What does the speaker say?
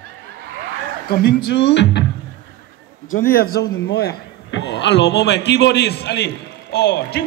Ka hming chu Johnny F Zonunmawia. Aw, a lawmawm e, keyboardist a ni. Aw.